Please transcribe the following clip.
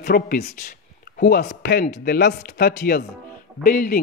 Philanthropist who has spent the last 30 years building.